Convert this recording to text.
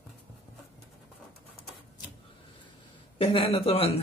إحنا عندنا طبعا.